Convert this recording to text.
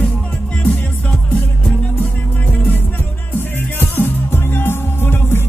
Bad name, name stuff.